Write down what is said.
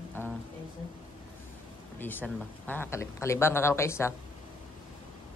Ah. Lisan ba? Ah, kalibang ka karon kay isa.